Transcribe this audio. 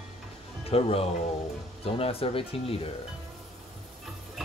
Turo, Zonai Survey Team Leader.